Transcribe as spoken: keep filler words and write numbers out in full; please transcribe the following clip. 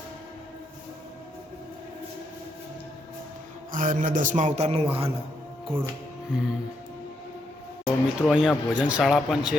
આ એમના દસમા અવતારનું વાહન, ઘોડો. હમ. તો મિત્રો, અહીંયા ભોજનશાળા પણ છે.